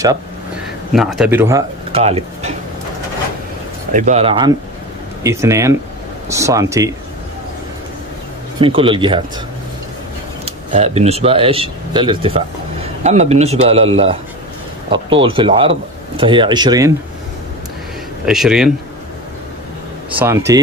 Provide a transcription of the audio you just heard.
نعتبرها قالب عبارة عن 2 سنتي من كل الجهات بالنسبة إيش للارتفاع. أما بالنسبة للطول في العرض فهي 20 سنتي.